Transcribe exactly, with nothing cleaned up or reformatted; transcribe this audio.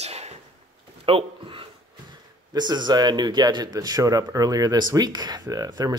Oh, this is a new gadget that showed up earlier this week, the thermostat.